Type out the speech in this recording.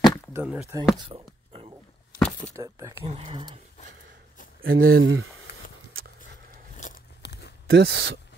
done their thing, so I will put that back in here. And then this